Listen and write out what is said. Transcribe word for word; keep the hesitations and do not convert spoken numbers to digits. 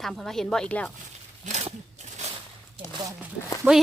ถามเพิ่นว่าเห็นบ่อีกแล้ว เห็นบ่ บ่.